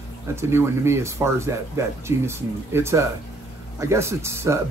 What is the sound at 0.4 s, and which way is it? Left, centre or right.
Speech, centre.